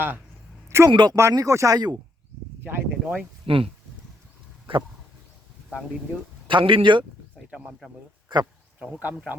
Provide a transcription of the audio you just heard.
ช่วงดอกบานนี่ก็ใช้อยู่ ใช้แต่น้อย อืม ครับ ต่างดินเยอะ ทางดินเยอะ ใส่จำมำจำมือ ครับ 2 กรัม 3